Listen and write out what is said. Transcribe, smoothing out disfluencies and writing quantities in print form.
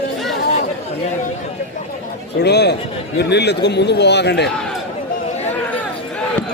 చూడు, మీరు నీళ్ళు ఎత్తుకొని ముందు పోవాకండి.